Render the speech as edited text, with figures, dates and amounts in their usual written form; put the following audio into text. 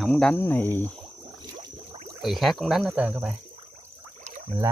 Không đánh thì người khác cũng đánh hết trơn các bạn. Mình.